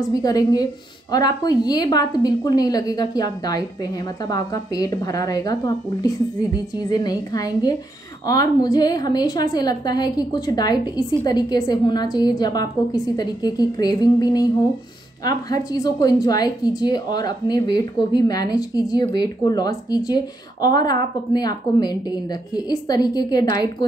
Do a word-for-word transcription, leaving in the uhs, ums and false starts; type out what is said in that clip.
भी करेंगे और आपको ये बात बिल्कुल नहीं लगेगा कि आप डाइट पे हैं, मतलब आपका पेट भरा रहेगा तो आप उल्टी सीधी चीज़ें नहीं खाएंगे। और मुझे हमेशा से लगता है कि कुछ डाइट इसी तरीके से होना चाहिए जब आपको किसी तरीके की क्रेविंग भी नहीं हो। आप हर चीज़ों को एंजॉय कीजिए और अपने वेट को भी मैनेज कीजिए, वेट को लॉस कीजिए और आप अपने आप को मेंटेन रखिए। इस तरीके के डाइट को।